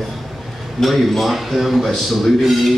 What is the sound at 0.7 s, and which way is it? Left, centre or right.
A man's voice, centre.